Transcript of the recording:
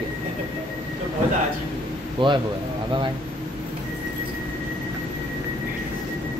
就不会再来七堵。不会不会，好，拜拜。